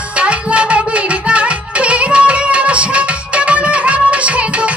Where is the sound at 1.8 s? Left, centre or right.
Right.